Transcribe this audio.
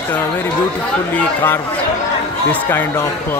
Very beautifully carved this kind of.